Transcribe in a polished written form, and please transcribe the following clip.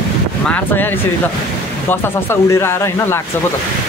मार्छ यार यसरी त, दस्ता सस्ता उडेर आएर होइन लाग्छ पो त।